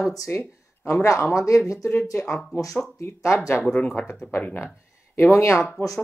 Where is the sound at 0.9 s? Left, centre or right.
Left.